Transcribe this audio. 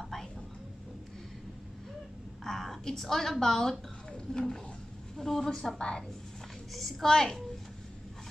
Ito. It's all about Ruru Safari. Sisikoy.